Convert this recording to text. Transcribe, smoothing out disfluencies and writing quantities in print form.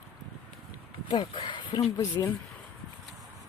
Так, фрамбозін.